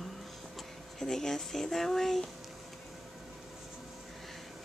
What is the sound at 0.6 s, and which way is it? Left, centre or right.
Speech, centre.